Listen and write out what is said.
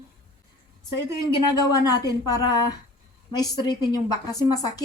So ito yung ginagawa natin para ma-straighten yung back kasi masakit.